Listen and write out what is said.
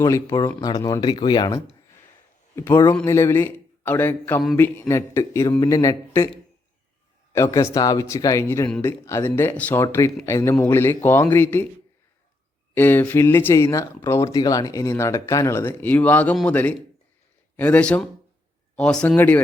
ഇപ്പോഴും നടന്നുകൊണ്ടിരിക്കുകയാണ്. ഇപ്പോഴും നിലവിൽ അവിടെ കമ്പി നെട്ട്, ഇരുമ്പിന്റെ നെട്ട് ഒക്കെ സ്ഥാപിച്ച് കഴിഞ്ഞിട്ടുണ്ട്. അതിന്റെ ഷോർട്ട് അതിന്റെ മുകളിൽ കോൺക്രീറ്റ് ഫില്ല് ചെയ്യുന്ന പ്രവൃത്തികളാണ് ഇനി നടക്കാനുള്ളത്. ഈ ഭാഗം മുതൽ ഏകദേശം ഹൊസങ്കടി വരെ.